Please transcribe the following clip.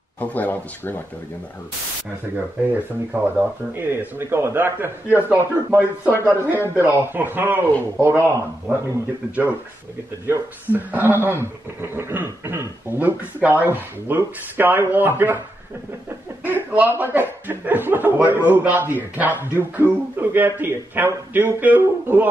Hopefully I don't have to scream like that again. That hurts. And I say, go, hey, is somebody call a doctor? Hey, somebody call a doctor? Yes, doctor. My son got his hand bit off. Whoa. Hold on. Let me get the jokes. Let me get the jokes. Luke Skywalker. Luke Skywalker? Laugh like that. What, who got the Count Dooku? Who got the Count Dooku? Who